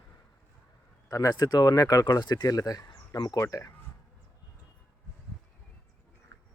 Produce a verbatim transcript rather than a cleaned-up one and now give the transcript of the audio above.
ತನ್ನ ಅಸ್ತಿತ್ವವನ್ನೇ ಕಳ್ಕೊಳ್ಳೋ ಸ್ಥಿತಿಯಲ್ಲಿದೆ ನಮ್ಮ ಕೋಟೆ.